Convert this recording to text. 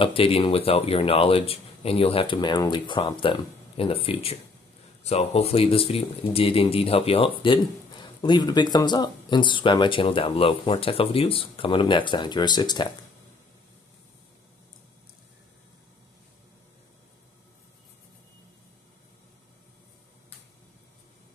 Updating without your knowledge, and you'll have to manually prompt them in the future. So hopefully this video did indeed help you out. If it did, leave it a big thumbs up and subscribe my channel down below for more tech videos coming up next on Your 6 Tech.